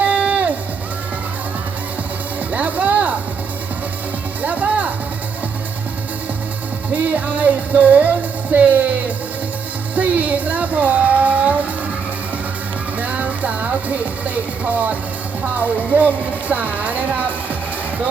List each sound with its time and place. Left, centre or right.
0.0 s music: right
2.5 s music: right
4.4 s music: right
6.9 s music: right
9.9 s a sound: right
13.0 s music: right
15.5 s speech: right